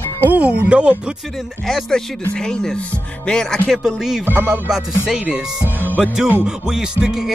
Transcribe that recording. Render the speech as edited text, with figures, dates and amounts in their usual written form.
Ooh, Noah puts it in the ass. That shit is heinous. Man, I can't believe I'm about to say this. But dude, will you stick it